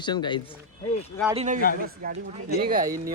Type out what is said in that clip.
काहीच. गाडी नवी, गाडी. ठीक आहे.